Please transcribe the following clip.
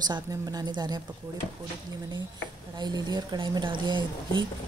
साथ में हम बनाने जा रहे हैं पकौड़े। पकौड़े के लिए मैंने कढ़ाई ले ली और कढ़ाई में डाल दिया है घी।